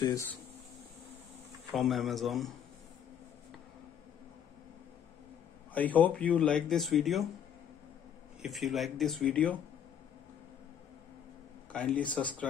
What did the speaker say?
Is from Amazon. I hope you like this video. If you like this video, kindly subscribe.